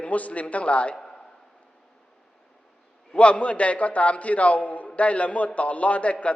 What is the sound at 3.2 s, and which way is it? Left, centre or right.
A man's voice, left.